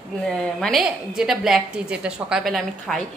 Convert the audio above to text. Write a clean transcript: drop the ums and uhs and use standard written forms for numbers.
মানে যেটা ব্ল্যাক টি, যেটা সকালবেলা আমি খাই।